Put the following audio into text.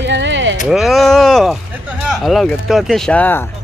Ơ, lông cái tôi thế sao?